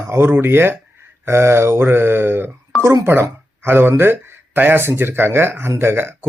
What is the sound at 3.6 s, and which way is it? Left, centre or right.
Speech, right.